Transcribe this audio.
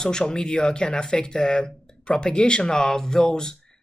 Social media can affect the propagation of those.